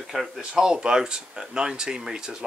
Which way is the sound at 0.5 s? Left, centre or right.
Centre.